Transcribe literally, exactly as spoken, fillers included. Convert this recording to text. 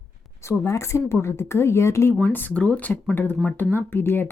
So vaccine போடுறதுக்கு yearly once growth check பண்ணுறதுக்கு மட்டும்தான் பீடியாட்ரிக்.